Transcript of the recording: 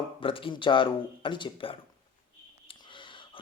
బ్రతికించారు అని చెప్పాడు.